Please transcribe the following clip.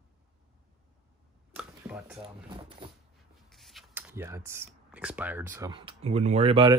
But yeah, it's expired, so wouldn't worry about it.